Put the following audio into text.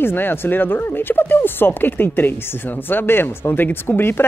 Né? Acelerador normalmente é pra ter um só. Por que que tem três? Não sabemos. Vamos ter que descobrir para